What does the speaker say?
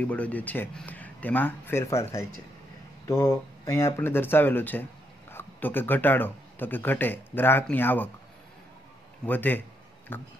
પરિબળો જે છે તેમાં ફેરફાર થાય છે. તો અહીંયા આપણને દર્શાવેલું છે, તો કે ઘટાડો, તો કે ઘટે ગ્રાહકની આવક, વધે.